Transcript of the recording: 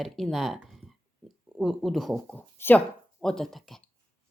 І у духовку. Все, от таке.